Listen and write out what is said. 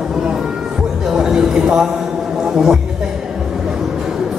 بعده عن القطاع ومحيطه.